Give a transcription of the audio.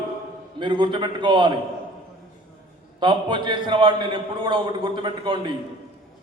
మీరు గుర్తుపెట్టుకోవాలి, తప్పు చేసిన వాడిని నేను ఎప్పుడు కూడా ఒకటి గుర్తుపెట్టుకోండి.